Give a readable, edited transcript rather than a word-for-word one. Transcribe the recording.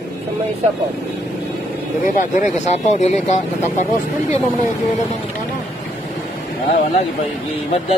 Sa may sapaw. Dire ba, dire kasapaw, dili ka kataparos. Hindi naman na yung ng ano. Ah, wala gimadda.